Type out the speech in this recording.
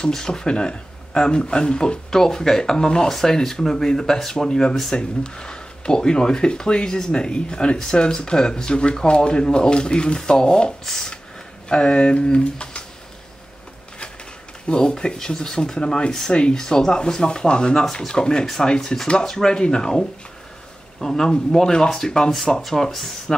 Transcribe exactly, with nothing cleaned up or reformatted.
Some stuff in it. Um, and but don't forget, and I'm not saying it's gonna be the best one you've ever seen, but you know, if it pleases me and it serves the purpose of recording little even thoughts, um, little pictures of something I might see. So that was my plan, and that's what's got me excited. So that's ready now. Oh, now one elastic band slapped, snapped.